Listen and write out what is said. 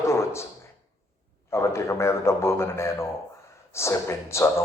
వచ్చింది. కాబట్టి ఇక మీదట భూమిని నేను శపించను.